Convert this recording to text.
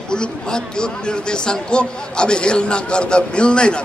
मुलुकमा त्यो निर्देशनको अवहेलना गर्दा मिल्दैन।